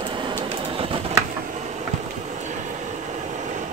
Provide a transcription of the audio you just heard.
(no speech)